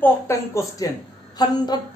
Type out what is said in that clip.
Important question, 100.